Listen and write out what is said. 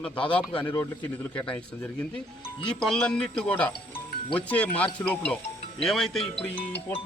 దాదాపుగా అన్ని రోడ్లకి నిధులు కేటాయించడం జరిగింది. ఈ పనులన్నింటినీ కూడా వచ్చే మార్చి లోపులో ఏమైతే ఇప్పుడు ఈ పూట.